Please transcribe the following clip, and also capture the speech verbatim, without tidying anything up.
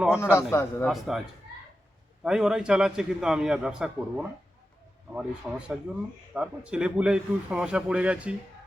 Option অন্য রাস্তা নেই, আছে, তাই তো? রাস্তা আছে, তাই ওরাই চালাচ্ছে। কিন্তু আমি আর ব্যবসা করব না আমার এই সমস্যার জন্য। তারপর ছেলেপুলে একটু সমস্যা পড়ে গেছি।